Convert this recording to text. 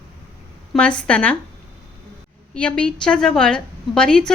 मस्त ना? या बीचच्या जवळ बरीच.